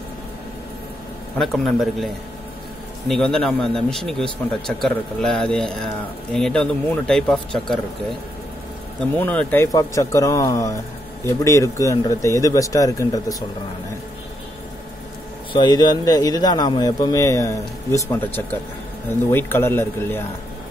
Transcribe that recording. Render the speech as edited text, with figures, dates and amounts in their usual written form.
வணக்கம் நண்பர்களே. இன்றைக்கி வந்து நம்ம அந்த மிஷினுக்கு யூஸ் பண்ணுற சக்கர் இருக்குல்ல, அது என்கிட்ட வந்து 3 டைப் ஆஃப் சக்கர் இருக்குது. இந்த 3 டைப் ஆஃப் சக்கரம் எப்படி இருக்குன்றத, எது பெஸ்ட்டாக இருக்குன்றத சொல்கிறேன் நான். ஸோ இது வந்து இதுதான் நாம் எப்போவுமே யூஸ் பண்ணுற சக்கர். அது வந்து ஒயிட் கலரில் இருக்கு இல்லையா?